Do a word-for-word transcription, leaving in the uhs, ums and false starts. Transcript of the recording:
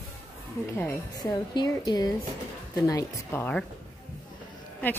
Okay, so here is the Knight's Bar.